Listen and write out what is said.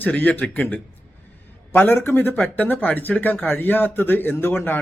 ചെറിയ ട്രിക്ക് ഉണ്ട്. പലർക്കും ഇത് പെട്ടെന്ന് പഠിച്ചെടുക്കാൻ കഴിയാത്തത് എന്തുകൊണ്ടാണ്?